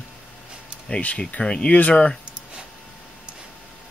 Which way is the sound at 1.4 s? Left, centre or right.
Left.